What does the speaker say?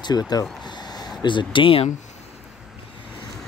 To it though. There's a dam.